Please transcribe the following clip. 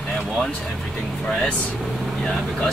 They want everything fresh. Yeah, because.